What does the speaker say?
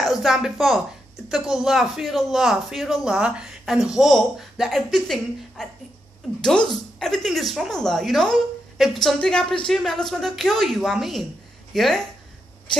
Us down before. Ittaqullah, fear Allah, fear Allah, and hope that everything is from Allah, you know? If something happens to you, may Allah subhanahu wa ta'ala cure you, I mean. Yeah?